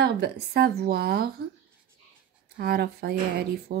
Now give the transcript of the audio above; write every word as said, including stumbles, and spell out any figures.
Verbe savoir، عرف يعرف.